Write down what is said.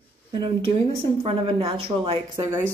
And I'm doing this in front of a natural light because I guys